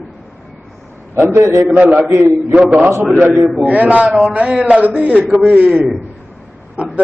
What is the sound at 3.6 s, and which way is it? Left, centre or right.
A man's voice, right.